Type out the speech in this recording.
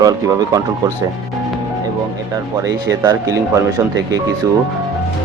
কিভাবে কন্ট্রোল করছে। এবং এটার পরেই সে তার কিলিং ফরমেশন থেকে কিছু।